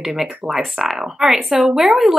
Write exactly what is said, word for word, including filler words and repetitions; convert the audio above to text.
Academic lifestyle. All right, so where we